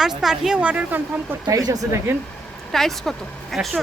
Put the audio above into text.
পাঠিয়ে order confirm করতে হবে। টাইস আছে দেখেন। টাইস কত? 100।